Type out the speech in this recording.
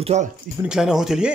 Brutal. Ich bin ein kleiner Hotelier.